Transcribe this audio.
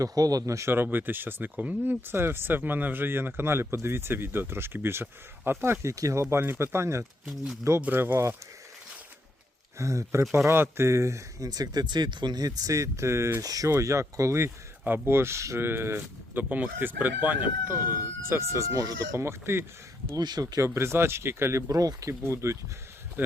Холодно, що робити з часником. Ну, це все в мене вже є на каналі, подивіться відео трошки більше. А так, які глобальні питання, добрива, препарати, інсектицид, фунгіцид, що, як, коли, або ж допомогти з придбанням, то це все зможу допомогти. Лущилки, обрізачки, калібровки будуть.